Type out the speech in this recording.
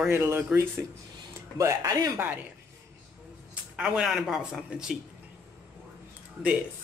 Forehead a little greasy, but I didn't buy that. I went out and bought something cheap. This.